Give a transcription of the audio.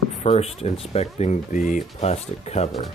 First, inspecting the plastic cover.